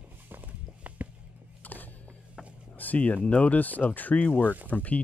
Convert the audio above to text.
See a notice of tree work from P.